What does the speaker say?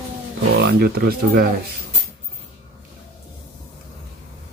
Tuh lanjut terus tuh guys.